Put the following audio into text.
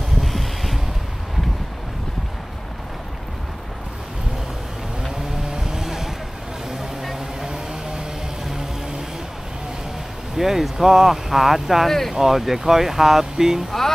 Here is called Hazhan, or they call it Harbin.